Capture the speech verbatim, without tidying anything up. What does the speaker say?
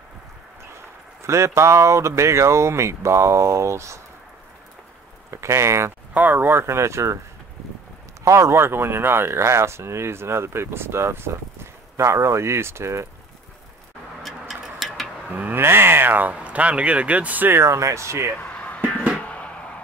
Flip all the big old meatballs. I can. Hard working at your hard working when you're not at your house and you're using other people's stuff, so not really used to it. Now, time to get a good sear on that shit.